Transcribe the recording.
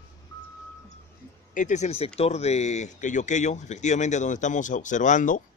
Este es el sector de Quelloquello, efectivamente, donde estamos observando.